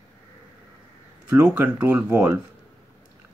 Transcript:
Flow control valve.